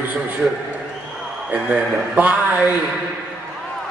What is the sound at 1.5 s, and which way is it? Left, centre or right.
A man's voice, right.